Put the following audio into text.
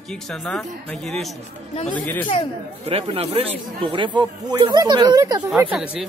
Εκεί ξανά να γυρίσουμε. Να το γυρίσουμε. Πρέπει να βρεις το γρίφο που είναι αυτό το μέρος. Το βρήκα, το βρήκα. Εσύ.